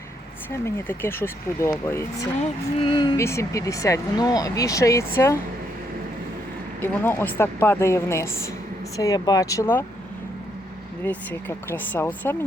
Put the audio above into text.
Це мені таке щось подобається. 8,50. Воно вішається і воно ось так падає вниз. Це я бачила. Дивіться, яка краса. Оце мені.